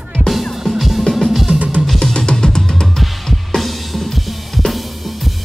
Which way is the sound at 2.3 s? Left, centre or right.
Centre.